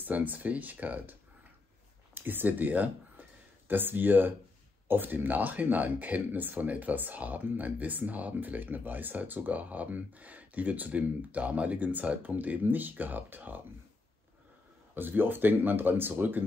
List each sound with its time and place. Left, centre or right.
0.0 s speech: right
2.1 s speech: right
15.0 s speech: right